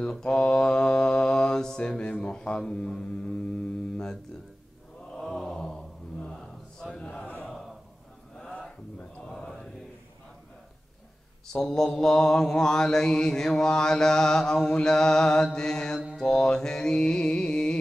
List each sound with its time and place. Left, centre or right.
0.0 s mantra: centre
7.4 s a sound: centre
9.3 s mantra: centre
11.4 s mantra: centre
16.2 s music: centre